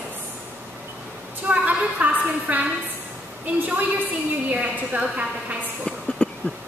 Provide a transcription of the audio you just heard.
To our underclassmen friends, enjoy your senior year at Gibault Catholic High School.